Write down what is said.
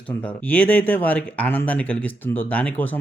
ఏదైతే వారికి ఆనందాన్ని కలిగిస్తుందో దానికోసం.